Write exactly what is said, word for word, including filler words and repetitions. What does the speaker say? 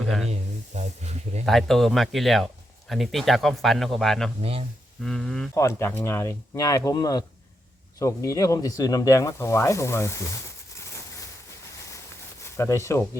อันนี้ตายตัวอยู่เด้ ตายโตมากอยู่แล้ว อันนี้ตีจากความฝันเนาะครูบาเนาะ แม่น อืมพรจากงาเลยง่ายผมเอ่อโชคดีเด้อผมสิซื้อน้ำแดงมาถวายผมว่าจังซี่ก็ได้โชค